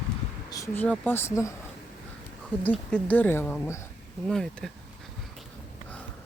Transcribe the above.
Що вже опасно ходити під деревами. Знаєте.